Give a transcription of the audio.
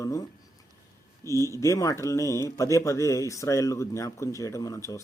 ఇదే మాటల్ని పదే పదే ఇశ్రాయేలుకు జ్ఞాపకం చేయడం మనం చూస్తాం.